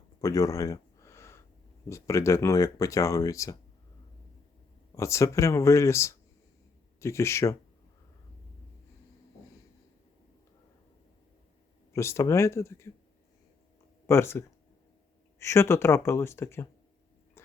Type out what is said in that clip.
Подьоргає. Прийде, ну, як потягується. А це прям виліз. Тільки що. Представляєте таке? Персик. Що то трапилось таке?